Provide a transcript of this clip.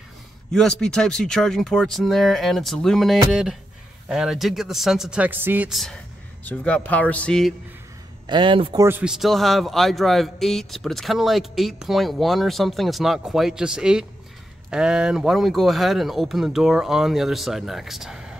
USB Type-C charging ports in there, and it's illuminated. And I did get the Sensatec seats, so we've got power seat. And of course, we still have iDrive 8, but it's kind of like 8.1 or something. It's not quite just 8. And why don't we go ahead and open the door on the other side next.